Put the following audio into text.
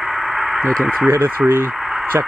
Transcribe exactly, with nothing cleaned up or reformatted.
Making three out of three. Check.